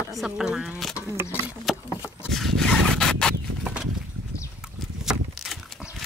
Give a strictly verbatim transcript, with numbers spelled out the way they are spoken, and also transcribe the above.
ស៊ុបបន្លែ។